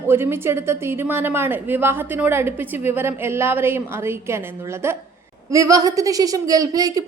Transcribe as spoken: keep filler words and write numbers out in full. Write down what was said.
ഒരുമിച്ചെടുത്ത തീരുമാനമാണ് വിവാഹത്തിനോടടുപ്പിച്ച് വിവരം എല്ലാവരെയും അറിയിക്കാൻ എന്നുള്ളത്. വിവാഹത്തിന് ശേഷം ഗൾഫിലേക്ക്.